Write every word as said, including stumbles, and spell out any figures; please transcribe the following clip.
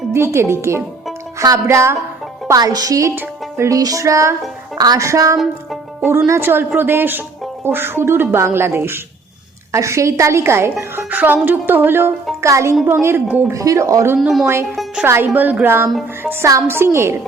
দিকে দিকে হাবড়া, পালশিট, রিষড়া, আসাম, অরুণাচল প্রদেশ ও সুদূর বাংলাদেশ। আর সেই তালিকায় সংযুক্ত হল কালিম্পংয়ের গভীর অরণ্যময় ট্রাইবাল গ্রাম সামসিংয়ের।